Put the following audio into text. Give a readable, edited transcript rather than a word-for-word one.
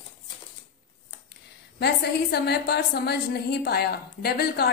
मैं सही समय पर समझ नहीं पाया। Devil card.